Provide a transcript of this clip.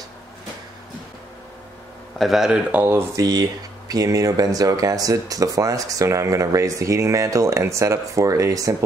I've added all of the p-aminobenzoic acid to the flask, so now I'm going to raise the heating mantle and set up for a simple